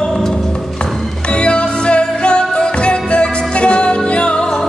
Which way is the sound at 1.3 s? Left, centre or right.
Left.